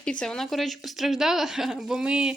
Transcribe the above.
Піца, вона, коротше, постраждала, бо ми.